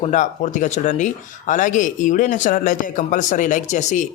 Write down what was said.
పూర్తిగా చూడండి. అలాగే ఈ వీడియో నచ్చినట్లయితే కంపల్సరీ లైక్ చేసి.